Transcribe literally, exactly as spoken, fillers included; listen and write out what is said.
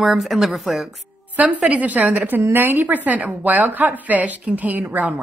Worms and liver flukes. Some studies have shown that up to ninety percent of wild-caught fish contain roundworms.